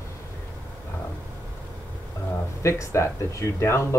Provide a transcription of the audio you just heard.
Fix that you download.